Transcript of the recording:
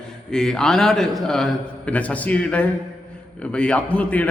ഈ ആനാട് പിന്നെ ശശിയുടെ ഈ ആത്മഹത്യയുടെ.